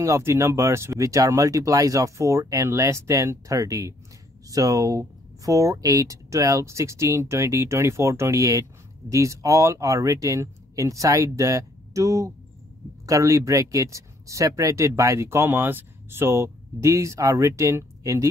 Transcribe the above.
Of the numbers which are multiplies of 4 and less than 30. So 4, 8, 12, 16, 20, 24, 28, these all are written inside the two curly brackets separated by the commas. So these are written in the